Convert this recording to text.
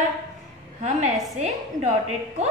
हम ऐसे डॉटेड को।